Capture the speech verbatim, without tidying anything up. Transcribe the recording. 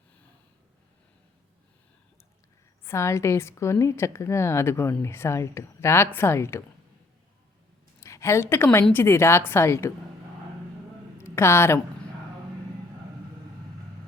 Salt వేసుకొని చక్కగా, అదిగోండి salt, rock salt, హెల్త్కి మంచిది రాక్ సాల్ట్. కారం.